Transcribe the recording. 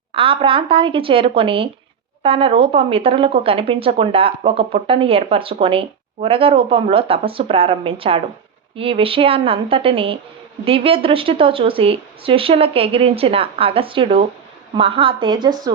ఆ ప్రాంతానికి చేరుకొని తన రూపం ఇతరులకు కనిపించకుండా ఒక పుట్టను ఏర్పరచుకొని ఉరగ రూపంలో తపస్సు ప్రారంభించాడు. ఈ విషయాన్నంతటినీ దివ్య దృష్టితో చూసి శిష్యులకెగిరించిన అగస్త్యుడు మహా తేజస్సు.